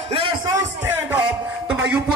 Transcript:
Let us all stand up. Tumayo po.